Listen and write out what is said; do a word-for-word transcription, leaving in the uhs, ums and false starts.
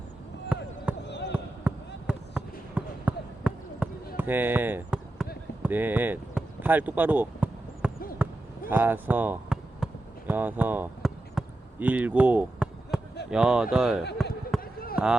셋, 넷, 팔 똑바로. 다섯, 여섯, 일곱, 여덟.